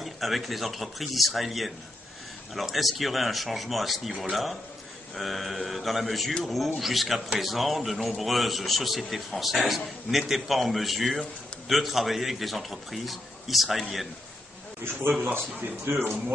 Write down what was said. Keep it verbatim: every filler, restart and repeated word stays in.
Avec les entreprises israéliennes. Alors, est-ce qu'il y aurait un changement à ce niveau-là, euh, dans la mesure où, jusqu'à présent, de nombreuses sociétés françaises n'étaient pas en mesure de travailler avec des entreprises israéliennes? Et je pourrais vous en citer deux au moins.